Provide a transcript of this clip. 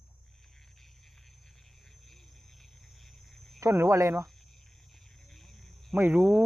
ชนหรือว่าเลนวะ ไม่รู้